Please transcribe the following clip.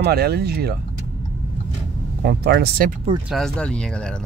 Amarela ele gira, ó. Contorna sempre por trás da linha, galera.